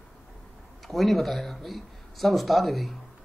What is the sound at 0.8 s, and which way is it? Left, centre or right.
Speech, centre.